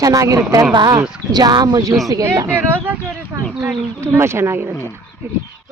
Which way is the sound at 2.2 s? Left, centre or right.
Right.